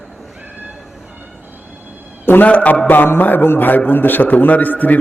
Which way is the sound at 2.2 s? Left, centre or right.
Left.